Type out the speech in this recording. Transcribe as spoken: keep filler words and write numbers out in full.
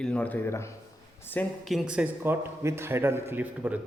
ಇಲ್ಲಿ ನೋಡ್ತಾ ಇದ್ದೀರಾ, same king size cot with hydraulic lift ಬರುತ್ತೆ.